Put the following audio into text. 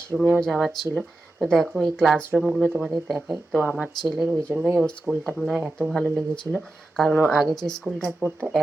রুমেও যাওয়ার ছিল। তো দেখো এই ক্লাসরুমগুলো তোমাদের দেখাই। তো আমার ছেলের ওই জন্যই ওর স্কুলটা মনে হয় এত ভালো লেগেছিলো, কারণ ও আগে যে স্কুলটা পড়তো।